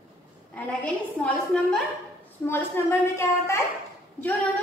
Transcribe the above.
And again smallest number. Smallest number में क्या होता है? जो नंबर